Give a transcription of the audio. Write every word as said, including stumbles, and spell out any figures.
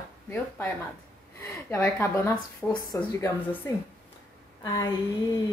Meu pai amado. Já vai acabando as forças, digamos assim. Aí...